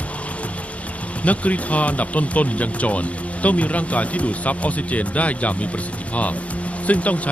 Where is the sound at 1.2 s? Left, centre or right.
Left.